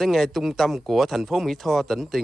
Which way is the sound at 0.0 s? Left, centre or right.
Centre.